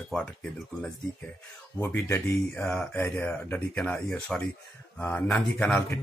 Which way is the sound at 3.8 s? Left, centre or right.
Centre.